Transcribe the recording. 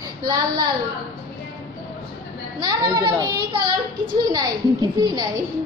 লাল লাল। না না ম্যাডাম, এই কালার কিছুই নাই, কিছুই নাই।